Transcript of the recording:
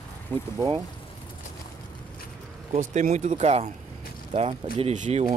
Muito bom. Gostei muito do carro, tá? Para dirigir o